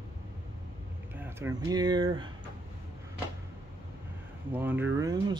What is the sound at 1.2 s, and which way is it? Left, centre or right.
Speech, centre.